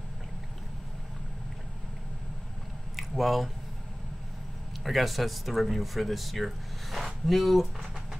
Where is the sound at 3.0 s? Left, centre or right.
Centre.